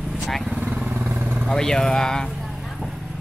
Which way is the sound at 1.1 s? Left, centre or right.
Right.